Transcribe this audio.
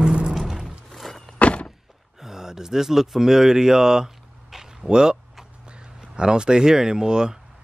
Does this look familiar to y'all? Well, I don't stay here anymore.